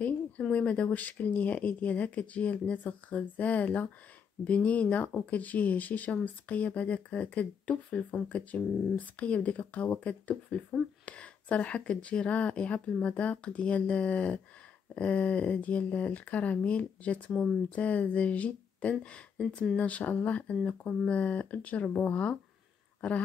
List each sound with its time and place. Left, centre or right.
0.4 s speech: centre
17.7 s speech: centre
22.9 s a sound: centre